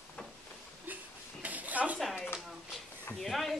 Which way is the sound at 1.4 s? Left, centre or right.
Right.